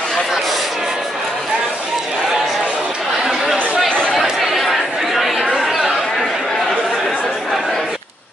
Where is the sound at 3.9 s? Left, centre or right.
Left.